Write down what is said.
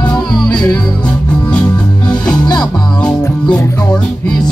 Mountain Dew. Now my Uncle North, he's